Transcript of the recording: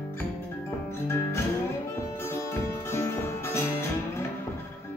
(no speech)